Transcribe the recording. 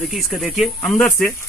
देखिए इसका, देखिए अंदर से।